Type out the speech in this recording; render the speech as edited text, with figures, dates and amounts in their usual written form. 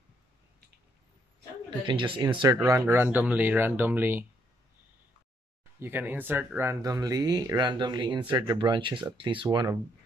You can just insert randomly. You can insert randomly insert the branches, at least one of.